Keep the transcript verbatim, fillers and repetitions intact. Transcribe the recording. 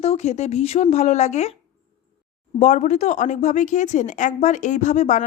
খেতে ভীষণ ভালো লাগে। বরবটি তো অনেকভাবেই খেয়েছেন, একবার এইভাবে বানানো।